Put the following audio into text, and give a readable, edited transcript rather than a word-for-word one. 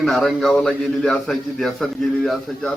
नारायणगावाला गेलेली असायची, देशात गेलेली असायची.